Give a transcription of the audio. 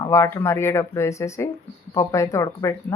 Water మరిగేటప్పుడు వేసేసి పప్పు అయితే ఉడకబెడుతున్నా.